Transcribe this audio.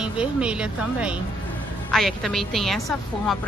Vermelha também. Aí aqui também tem essa forma.